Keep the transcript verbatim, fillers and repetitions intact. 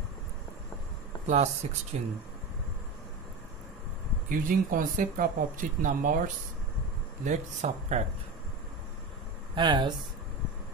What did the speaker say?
plus sixteen. Using concept of opposite numbers, let's subtract. As